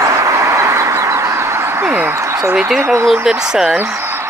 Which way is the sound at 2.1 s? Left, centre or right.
Right.